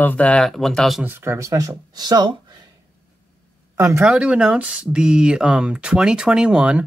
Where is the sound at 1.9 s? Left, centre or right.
Right.